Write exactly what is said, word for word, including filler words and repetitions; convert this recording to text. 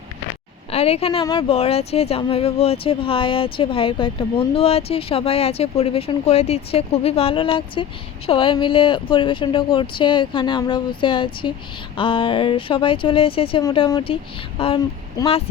আর এখানে আমার বর আছে, জামাইবাবু আছে, ভাই আছে, ভাইয়ের কয়েকটা বন্ধু আছে, সবাই আছে, পরিবেশন করে দিচ্ছে। খুবই ভালো লাগছে, সবাই মিলে পরিবেশনটা করছে। এখানে আমরা বসে আছি আর সবাই চলে এসেছে মোটামুটি। আর মাসি।